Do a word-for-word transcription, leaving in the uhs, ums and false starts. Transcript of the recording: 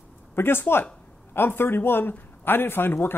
But guess what? I'm thirty-one. I didn't find work.